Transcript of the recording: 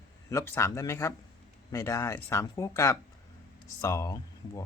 ลบ3ได้ไหมครับ ไม่ได้ 3 คู่กับ 2 บวก